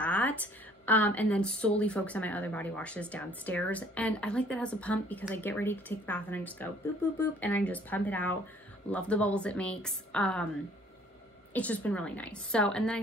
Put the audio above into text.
That, and then solely focus on my other body washes downstairs. And I like that it has a pump because I get ready to take the bath and I just go boop, boop, boop, and I just pump it out. Love the bubbles it makes. It's just been really nice. So, and then I